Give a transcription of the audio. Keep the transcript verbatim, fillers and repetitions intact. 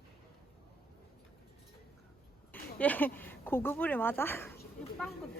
얘 고급우리 맞아? 빵.